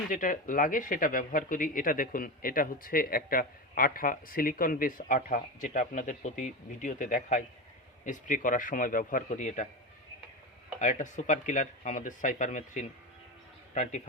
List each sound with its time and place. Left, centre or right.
0.1 s speech: left
10.8 s speech: left